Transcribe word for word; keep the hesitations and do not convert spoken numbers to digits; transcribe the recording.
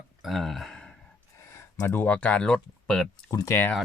อ่า มาดูอาการรถเปิดกุญแจ